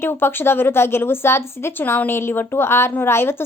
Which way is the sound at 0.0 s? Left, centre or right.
Left.